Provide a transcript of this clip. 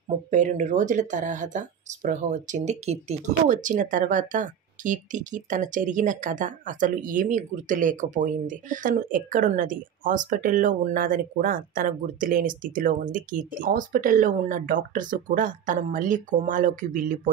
32 రోజుల తర్వాత స్పృహ వచ్చింది కీర్తికి. స్పృహ వచ్చిన తర్వాత కీర్తికి తన జరిగిన కథ అసలు ఏమీ గుర్తు లేకపోయింది. తను ఎక్కడున్నది, హాస్పిటల్లో ఉన్నదని కూడా తన గుర్తులేని స్థితిలో ఉంది కీర్తి. హాస్పిటల్లో ఉన్న డాక్టర్స్ కూడా తను మళ్ళీ కోమాలోకి వెళ్ళిపోయి.